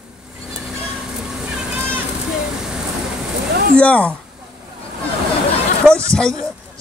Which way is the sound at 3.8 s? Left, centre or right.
Centre.